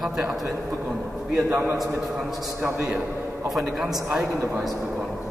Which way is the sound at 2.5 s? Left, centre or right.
Right.